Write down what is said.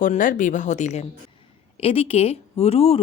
কন্যার বিবাহ দিলেন। এদিকে রুরু।